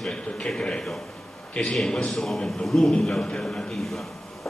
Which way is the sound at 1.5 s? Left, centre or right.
Centre.